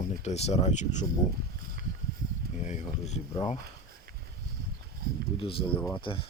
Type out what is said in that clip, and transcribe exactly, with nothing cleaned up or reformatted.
Той сарайчик, що був, я його розібрав. Буду заливати.